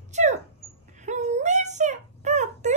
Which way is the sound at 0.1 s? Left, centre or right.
Right.